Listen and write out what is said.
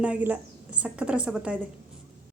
ಆಗಿಲ್ಲ, ಸಖತ್ ರಸ ಬರ್ತಾಯಿದೆ.